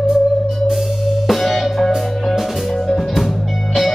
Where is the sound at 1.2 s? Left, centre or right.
Centre.